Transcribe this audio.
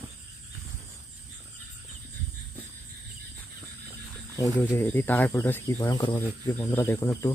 ওই যে এদিকে তাকায় পড়ে কি ভয়ঙ্কর ভাবে। প্রিয় বন্ধুরা দেখুন একটু।